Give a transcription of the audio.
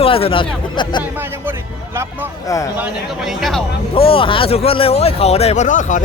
ว่าสนัก ได้มายังบ่ได้รับเนาะ เออ มายังก็บ่ยังเก้า โทรหาสุคนเลยโอ้ยเขาได้บ่เนาะเขา